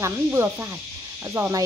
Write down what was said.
Ngắn vừa phải. Giò này.